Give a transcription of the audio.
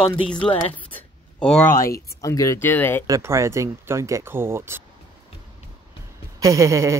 Undies left. Alright, I'm gonna do it. I pray I don't get caught.